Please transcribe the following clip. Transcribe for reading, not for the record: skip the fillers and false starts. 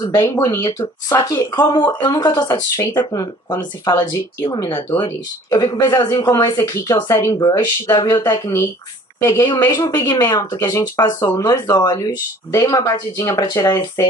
Bem bonito. Só que, como eu nunca tô satisfeita com quando se fala de iluminadores, eu vim com um pincelzinho como esse aqui, que é o Setting Brush, da Real Techniques. Peguei o mesmo pigmento que a gente passou nos olhos, dei uma batidinha pra tirar excesso.